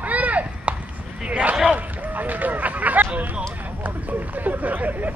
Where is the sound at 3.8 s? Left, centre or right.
Right.